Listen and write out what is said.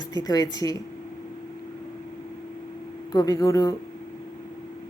উপস্থিত হয়েছি। কবিগুরু।